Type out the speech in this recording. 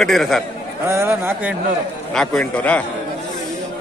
ಕಟ್ಟಿದ್ದೀರಾ sir? 4800. 4800.